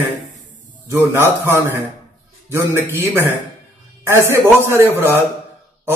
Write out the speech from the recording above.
हैं, जो नात खान हैं, जो नकीब हैं, ऐसे बहुत सारे अफराद।